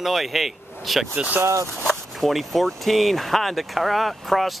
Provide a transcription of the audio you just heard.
Illinois. Hey, check this out. 2014 Honda Cross.